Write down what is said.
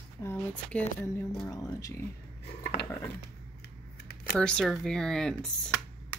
Let's get a numerology card. Perseverance.